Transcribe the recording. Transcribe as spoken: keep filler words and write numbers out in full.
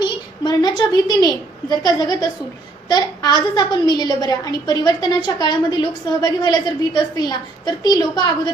मरणाच्या भीतीने जर का जगत असू तर आजच आपण मेलेलं बरं. आणि परिवर्तनाच्या काळामध्ये लोक सहभागी व्हायला जर भीत असतील ना, तर ती लोक अगोदर.